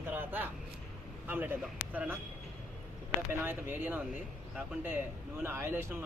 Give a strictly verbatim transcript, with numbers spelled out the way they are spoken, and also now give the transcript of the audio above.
తర్వాత ఆమ్లెట్ వేద్దాం, సరేనా? ఇప్పుడే పెనం అయితే వేడిగానే ఉంది, కాకుంటే నూనె ఆయిల్ వేసినాం.